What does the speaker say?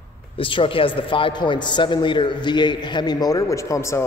This truck has the 5.7 liter V8 Hemi motor, which pumps out